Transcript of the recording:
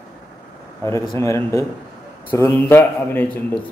അവരൊക്കെ സിനിമയിലുണ്ട്. സൃന്ദ അഭിനയിച്ചിട്ടുണ്ട്.